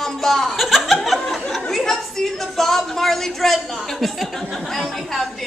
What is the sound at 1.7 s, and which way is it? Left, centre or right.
Speech, centre.